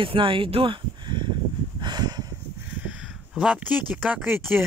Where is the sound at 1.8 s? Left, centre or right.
Right.